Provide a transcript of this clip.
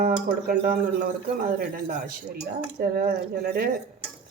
കൊടുക്കണ്ടെന്നുള്ളവർക്ക് മധുരം ഇടേണ്ട ആവശ്യമില്ല. ചിലർ.